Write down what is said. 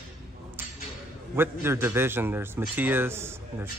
With your division, there's Matias, there's